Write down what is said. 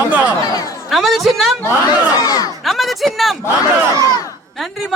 நமது சின்னம், நமது சின்னம். நன்றி.